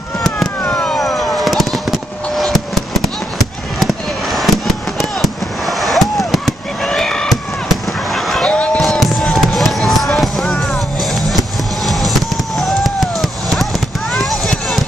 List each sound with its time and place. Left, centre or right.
0.7 s vehicle: centre
0.9 s fireworks: centre
8.5 s basketball bounce: centre
9.2 s music: centre
13.2 s a sound: centre